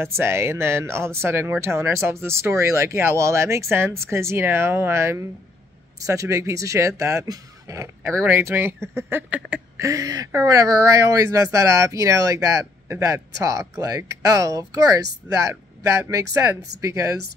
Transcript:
Let's say, and then all of a sudden we're telling ourselves this story like, yeah, well, that makes sense because, you know, I'm such a big piece of shit that everyone hates me or whatever. I always mess that up, you know, like that talk, like, oh, of course, that makes sense because